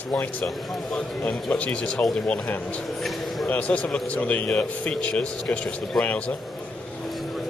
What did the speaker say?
Lighter and much easier to hold in one hand. So let's have a look at some of the features. Let's go straight to the browser.